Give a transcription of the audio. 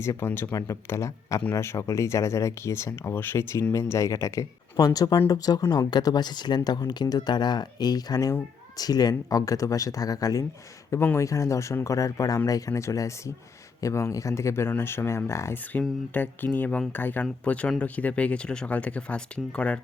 যে পঞ্চপাণ্ডবতলা, আপনারা সকলেই যারা যারা গিয়েছেন অবশ্যই চিনবেন জায়গাটাকে। পঞ্চপাণ্ডব যখন অজ্ঞাতবাসে ছিলেন তখন কিন্তু তারা এইখানেও ছিলেন অজ্ঞাতবাসে থাকাকালীন, এবং ওইখানে দর্শন করার পর আমরা এখানে চলে আসি। এবং এখান থেকে বেরোনোর সময় আমরা আইসক্রিমটা কিনি এবং খাই, কারণ প্রচণ্ড খিদে পেয়ে গেছিলো সকাল থেকে ফাস্টিং করার।